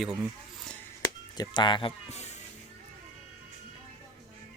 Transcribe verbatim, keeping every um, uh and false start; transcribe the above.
ผม เจ็บตาครับ